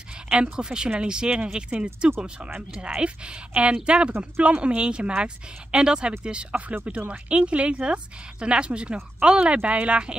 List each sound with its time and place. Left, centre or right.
0.3 s speech: right